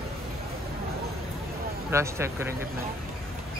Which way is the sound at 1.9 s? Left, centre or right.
Centre.